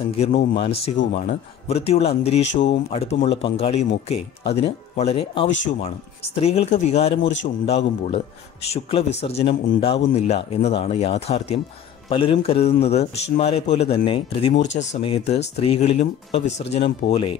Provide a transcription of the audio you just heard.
സങ്കീർണവും മാനസികവുമാണ്. വൃത്തിയുള്ള അന്തരീക്ഷവും അടുപ്പമുള്ള പങ്കാളിയുമൊക്കെ അതിന് വളരെ ആവശ്യവുമാണ്. സ്ത്രീകൾക്ക് വികാരമൂർച്ച ഉണ്ടാകുമ്പോൾ ശുക്ലവിസർജനം ഉണ്ടാവുന്നില്ല എന്നതാണ് യാഥാർത്ഥ്യം. പലരും കരുതുന്നത് പുരുഷന്മാരെ പോലെ തന്നെ രതിമൂർച്ച സമയത്ത് സ്ത്രീകളിലും വിസർജനം പോലെ.